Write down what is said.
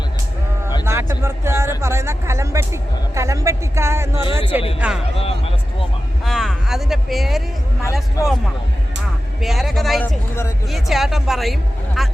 നാട്ടുമ്പുറത്തുകാർ പറയുന്ന കലമ്പെട്ടിക്ക എന്ന് പറയുന്ന ചെടി. അതിന്റെ പേര് മലസ്ട്രോമ. പേരൊക്കെ ഈ ചേട്ടൻ പറയും.